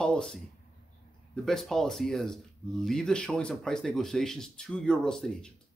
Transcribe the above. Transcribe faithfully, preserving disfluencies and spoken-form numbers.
Policy. The best policy is leave the showings and price negotiations to your real estate agent.